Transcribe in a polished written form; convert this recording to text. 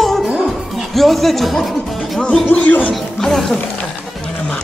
Bu yoqdachi? Buni yozing. Qanaqa qilib?